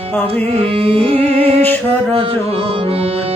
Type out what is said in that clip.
আমি সারা জনম।